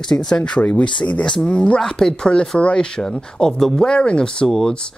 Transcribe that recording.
16th century, we see this rapid proliferation of the wearing of swords.